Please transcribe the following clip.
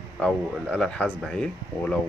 أو الآلة الحاسبة اهي. ولو.